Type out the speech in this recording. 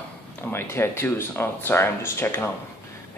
On my tattoos. Oh, sorry, I'm just checking out.